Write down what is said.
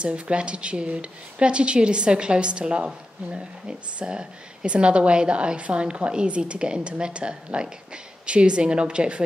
Of gratitude. Gratitude is so close to love, you know. It's another way that I find quite easy to get into metta, like choosing an object for